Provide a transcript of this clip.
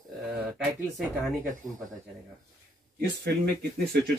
Title से कहानी का थीम पता चलेगा। इस फिल्म में कितनी सिचुएशन?